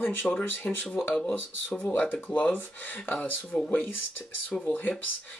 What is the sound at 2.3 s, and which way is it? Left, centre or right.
Speech, left.